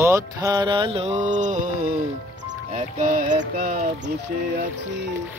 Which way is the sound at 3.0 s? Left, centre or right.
Centre.